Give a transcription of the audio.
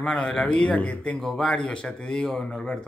Hermano de la vida, que tengo varios, ya te digo, Norberto.